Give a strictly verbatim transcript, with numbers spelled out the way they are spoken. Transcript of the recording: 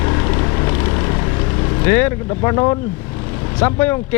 Sir, good afternoon. Saan po yung